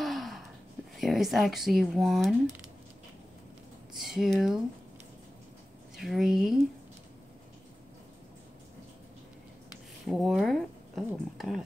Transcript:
There is actually 1, 2, 3, 4. Oh my god.